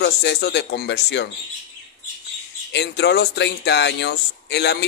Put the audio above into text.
Proceso de conversión. Entró a los 30 años en la